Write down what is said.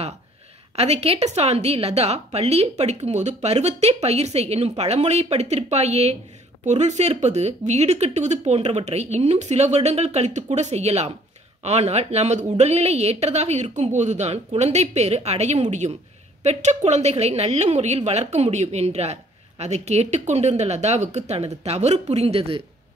அதை கேட்ட சாந்தி, லதா, பள்ளியில் படிக்கும்போது பருவத்தே பயிர் செய் என்னும் பழமொழியை படித்திருப்பாயே. பொருள் சேர்ப்பது, வீடு கட்டுவது போன்றவற்றை இன்னும் சில வருடங்கள் கழித்து கூட செய்யலாம். ஆனால் நமது உடல்நிலை ஏற்றதாக இருக்கும்போதுதான் குழந்தை பேறு அடைய முடியும். பெற்ற குழந்தைகளை நல்ல முறையில் வளர்க்க முடியும் என்றார். அதை கேட்டுக்கொண்டிருந்த லதாவுக்கு தனது தவறு புரிந்தது.